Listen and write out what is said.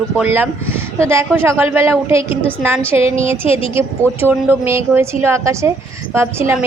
করলাম। তো দেখো সকালবেলা উঠেই কিন্তু স্নান সেরে নিয়েছি। এদিকে প্রচণ্ড মেঘ হয়েছিল আকাশে, ভাবছিলাম।